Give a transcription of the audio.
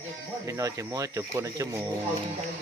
Li no ces muab cov kua no coj mus.